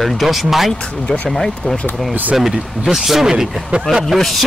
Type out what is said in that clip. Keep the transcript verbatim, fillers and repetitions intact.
El Yosemite, Yosemite, ¿cómo se pronuncia? Yosemite. Yosemite. Yosemite.